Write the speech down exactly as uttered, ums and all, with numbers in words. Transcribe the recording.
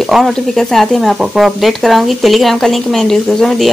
और नोटिफिकेशन आती है मैं आपको अपडेट कराऊंगी। टेलीग्राम का लिंक मैंने डिस्क्रिप्शन में दिया।